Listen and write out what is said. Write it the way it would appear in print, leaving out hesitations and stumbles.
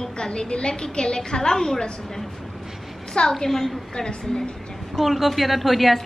মোক গালি দিলে কি কেলে খালা, মোৰ আছিলে। চাওক ইমান ভোক্কাৰ আছিলে তেতিয়া। কোল্ড কফি এটা থৈ দিয়া।